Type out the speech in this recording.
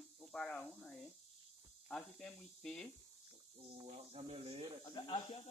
O Baraúna, é. Aqui tem o ipê. A gameleira. Aqui é a